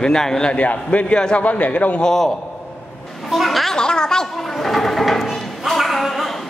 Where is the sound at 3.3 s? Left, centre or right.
Centre.